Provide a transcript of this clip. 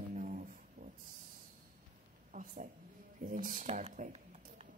Know what's offside because I just started playing.